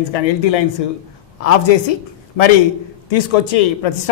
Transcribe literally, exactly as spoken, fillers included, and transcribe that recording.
కానీ LT lines of చేసి మరి తీసుకొచ్చి ప్రతిష్ట.